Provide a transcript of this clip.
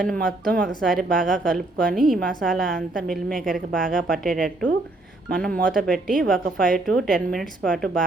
మొత్తం ఒకసారి బాగా కలుపుకొని ఈ మసాలా అంతా మిల్ మేకర్కి బాగా పట్టేటట్టు మనం మూత పెట్టి ఒక 5 to 10 minutes పాటు.